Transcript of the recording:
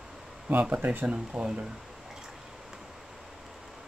Pumapatay siya ng color.